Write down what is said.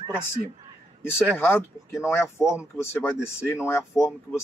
para cima. Isso é errado porque não é a forma que você vai descer, não é a forma que você